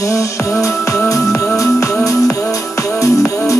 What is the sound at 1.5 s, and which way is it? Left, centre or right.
Music, left.